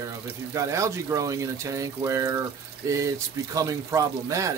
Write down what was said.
Of. If you've got algae growing in a tank where it's becoming problematic,